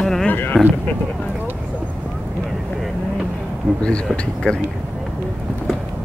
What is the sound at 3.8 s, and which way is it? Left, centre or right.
Speech, left.